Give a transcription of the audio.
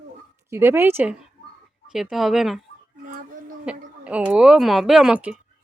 খিদে পেয়েছে? খেতে হবে না। ও মাবে আমাকে।